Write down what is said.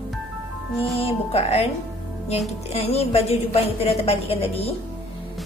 Ni bukaan yang kita, ni baju jubah yang kita dah terbalikkan tadi.